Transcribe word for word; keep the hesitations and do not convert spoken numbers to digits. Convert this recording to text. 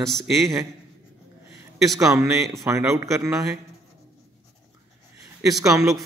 ए है, इसका हमने फाइंड आउट करना है। इसका हम लोग।